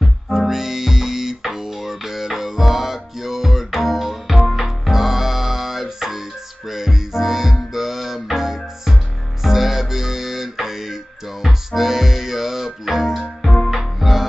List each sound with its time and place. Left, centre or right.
0.5 s music: centre